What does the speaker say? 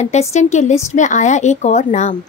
Contestant के list में आया एक और नाम।